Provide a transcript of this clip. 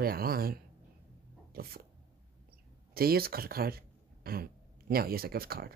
Online. They use a credit card? No, use a gift card.